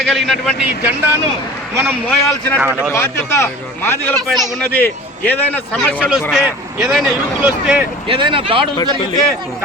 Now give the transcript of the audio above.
కలిగినటువంటి ఈ జెండాను మనం మోయాల్సినటువంటి బాధ్యత మాదిగల పైన ఉన్నది. ఏదైనా సమస్యలు వస్తే, ఏదైనా ఇరుకులు వస్తే, ఏదైనా దాడులు జరిగితే.